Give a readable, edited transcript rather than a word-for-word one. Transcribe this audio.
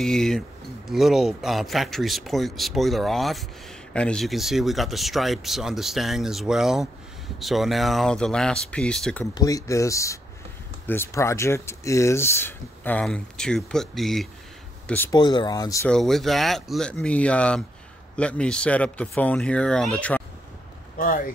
The little factory spoiler off, and as you can see, we got the stripes on the Stang as well. So now the last piece to complete this project is to put the spoiler on. So with that, let me set up the phone here on the tripod. All right,